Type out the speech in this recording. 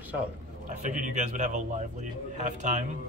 Solid. I figured you guys would have a lively halftime.